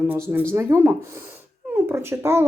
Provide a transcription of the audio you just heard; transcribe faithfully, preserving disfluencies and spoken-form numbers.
З ним знайома. Ну, прочитала.